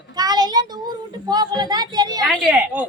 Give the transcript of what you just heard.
காலையில இந்த ஊர் விட்டு போகலதான் தெரியும். ஏண்டி?